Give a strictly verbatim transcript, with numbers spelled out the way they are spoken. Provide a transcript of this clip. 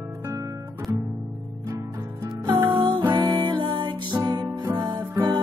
All we like sheep have gone.